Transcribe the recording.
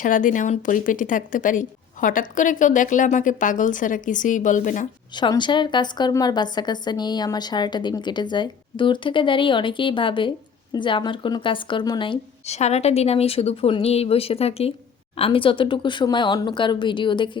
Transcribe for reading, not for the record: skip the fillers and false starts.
সারাদিন এমন পরিপেটি থাকতে পারি? হঠাৎ করে কেউ দেখলে আমাকে পাগল ছাড়া কিছুই বলবে না। সংসারের কাজকর্ম আর বাচ্চা কাচ্চা নিয়েই আমার সারাটা দিন কেটে যায়। দূর থেকে দাঁড়িয়ে অনেকেই ভাবে যে আমার কোনো কাজকর্ম নাই। সারাটা দিন আমি শুধু ফোন নিয়েই বসে থাকি। আমি যতটুকু সময় অন্য কারো ভিডিও দেখে।